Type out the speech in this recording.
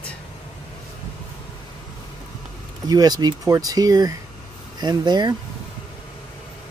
USB ports here and there.